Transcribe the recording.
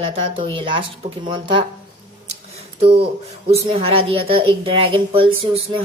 था, तो ये लास्ट पोकेमोन था, तो उसने हरा दिया था। एक ड्रैगन पल्स से उसने।